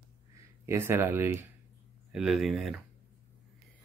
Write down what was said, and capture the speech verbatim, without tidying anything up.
Y es el alil, el del dinero.